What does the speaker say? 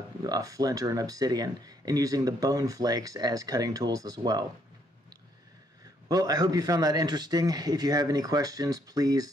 a flint or an obsidian, and using the bone flakes as cutting tools as well. Well, I hope you found that interesting. If you have any questions, please